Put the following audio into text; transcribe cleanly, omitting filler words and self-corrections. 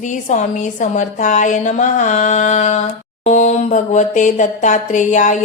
श्री स्वामी समर्थाय नमः. ओम भगवते दत्तात्रेयाय.